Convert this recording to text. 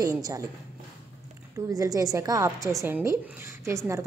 వేయించాలి. 2 విజిల్స్ వేసాక ఆఫ్ చేసేయండి. చేసిన తర్వాత.